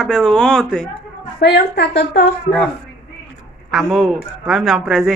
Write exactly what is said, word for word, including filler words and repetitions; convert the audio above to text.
Cabelo ontem? Foi eu que tá todo torto, né? Amor, vai me dar um presente?